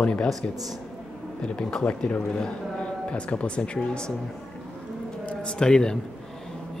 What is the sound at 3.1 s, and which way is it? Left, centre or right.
Speech, left.